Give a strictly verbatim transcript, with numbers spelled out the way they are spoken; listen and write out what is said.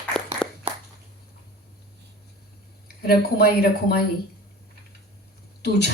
Rakhumai Rakhumai तुझ्या.